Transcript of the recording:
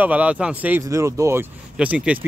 A lot of times saves little dogs just in case.